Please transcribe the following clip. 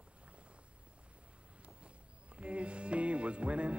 Casey was winning.